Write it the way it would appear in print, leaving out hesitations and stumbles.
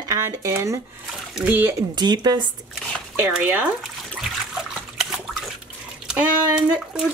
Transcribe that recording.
Add in the deepest area. And we're